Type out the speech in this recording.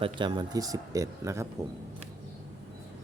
ประจำวันที่ 11 นะครับผม